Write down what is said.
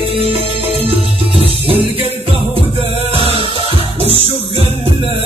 والقلب هدى والشوق غنى.